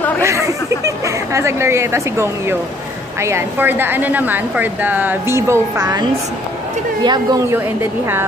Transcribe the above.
Nasa Glorietta si Gong Yoo. Ayan. For the ano naman, for the Vivo fans, we have Gong Yoo and then we have